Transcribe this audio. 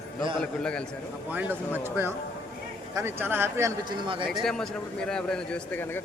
లోపల గుళ్ళో కలిశారు. ఆ పాయింట్ అసలు మర్చిపోయాం, కానీ చాలా హ్యాపీగా అనిపించింది మాకైతే. నెక్స్ట్ టైం వచ్చినప్పుడు మీరు ఎవరైనా చూస్తే కనుక.